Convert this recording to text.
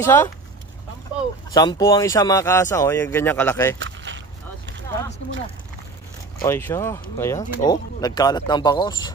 Isa? 10. 10 ang isa mga kaasa. Oh, yung ganyan kalaki. Ay siya. Ayan. Oh, nagkalat ng bangos.